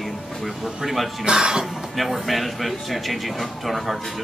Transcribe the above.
We're pretty much, you know, network management to changing toner cartridges.